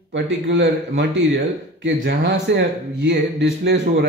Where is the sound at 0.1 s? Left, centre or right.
Right.